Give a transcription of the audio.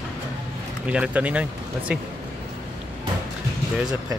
We got a 39. Let's see. There's a pet.